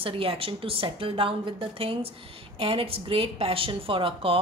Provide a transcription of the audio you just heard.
A reaction to settle down with the things, and its great passion for a cause.